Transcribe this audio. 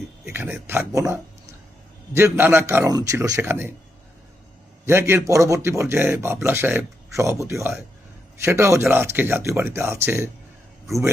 এখানে থাকবো না, যে নানা কারণ ছিল সেখানে। যাক, এর পরবর্তী পর্যায়ে বাবলা সাহেব সভাপতি হয়, সেটাও যারা আজকে জাতীয় পার্টিতে আছে, রুবেল।